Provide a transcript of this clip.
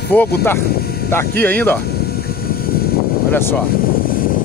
Fogo tá aqui ainda, ó. Olha só.